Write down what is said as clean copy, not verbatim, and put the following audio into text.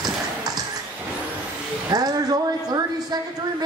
And there's only 30 seconds remaining.